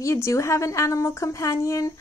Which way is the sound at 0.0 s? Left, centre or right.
Left.